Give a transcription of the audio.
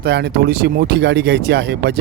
आणि थोडीशी मोठी गाडी घ्यायची आहे. बजेट.